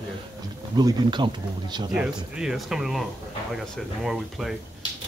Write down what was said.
Really getting comfortable with each other. Yeah, it's coming along. Like I said, the more we play,